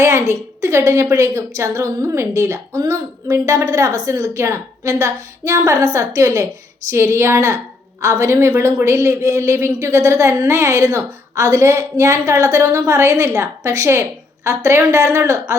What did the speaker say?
Anti. ഇത് കേട്ടുകഴിഞ്ഞപ്പോഴേക്കും ചന്ദ്ര ഒന്നും മിണ്ടിയില്ല. ഒന്നും മിണ്ടാൻ പറ്റാത്തൊരവസ്ഥ നിൽക്കുകയാണ്. എന്താ ഞാൻ പറഞ്ഞ സത്യമല്ലേ? ശരിയാണ്, അവനും ഇവളും കൂടി ലിവിങ് ടുഗദർ തന്നെയായിരുന്നു. അതിൽ ഞാൻ കള്ളത്തരമൊന്നും പറയുന്നില്ല. പക്ഷേ അത്രേ ഉണ്ടായിരുന്നുള്ളൂ.